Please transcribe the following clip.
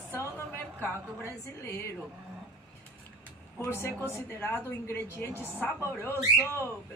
No mercado brasileiro, por ser considerado um ingrediente saboroso.